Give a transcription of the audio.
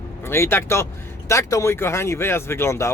No i tak to, mój kochani, wyjazd wyglądał.